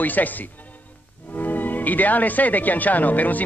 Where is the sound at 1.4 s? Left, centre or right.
Left.